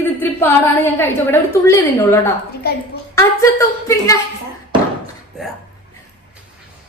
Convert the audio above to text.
ഇത് ഇത്തിരി പാടാണ്, ഞാൻ കഴിച്ചോട്ടെ. ഒരു തുള്ളി തിന്നുള്ളൂ കേട്ടോ. അച്ഛ തുപ്പി.